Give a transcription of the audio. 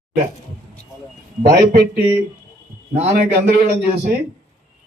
భయపెట్టి నానా గందరగోళం చేసి.